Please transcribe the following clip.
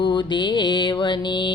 દેવની.